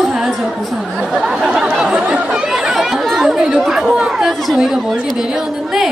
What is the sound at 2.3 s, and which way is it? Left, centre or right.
Chatter, centre.